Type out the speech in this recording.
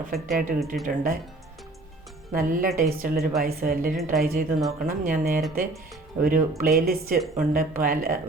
പെർഫെക്റ്റായിട്ട് കിട്ടിയിട്ടുണ്ട്. നല്ല ടേസ്റ്റുള്ളൊരു പായസം. എല്ലാവരും ട്രൈ ചെയ്ത് നോക്കണം. ഞാൻ നേരത്തെ ഒരു പ്ലേലിസ്റ്റ് ഉണ്ട്, പല.